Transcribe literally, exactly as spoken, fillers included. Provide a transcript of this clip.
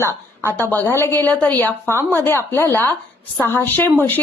आता बघायला गेलं तर या फार्म मध्ये आपल्याला सहाशे म्हशी.